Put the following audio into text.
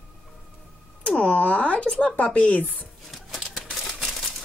Aw, I just love puppies.